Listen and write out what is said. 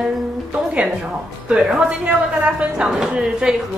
冬天的时候。对，然后今天要跟大家分享的是这一盒。